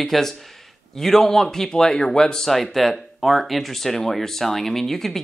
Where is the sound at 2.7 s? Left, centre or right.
Centre.